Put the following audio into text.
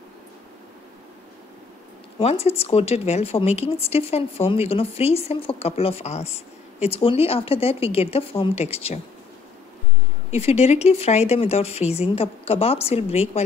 Once it's coated well, for making it stiff and firm, we're going to freeze them for a couple of hours. It's only after that we get the firm texture. If you directly fry them without freezing, the kebabs will break while